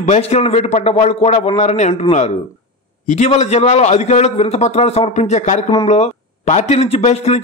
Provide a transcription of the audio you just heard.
బహిష్కరణ వేటు పడ్డ వాళ్ళు కూడా ఉన్నారని అంటున్నారు. ఇటీవల జిల్లాలో అధికారులకు వినతిపత్రాలు సమర్పించే కార్యక్రమంలో పార్టీ నుంచి బహిష్కరించిన